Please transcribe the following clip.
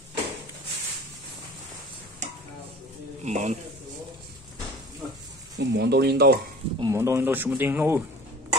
Mov ntau li ntau, mov ntau li ntau tsis muaj tej noj.